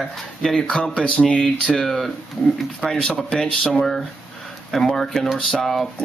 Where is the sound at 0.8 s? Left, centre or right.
Centre.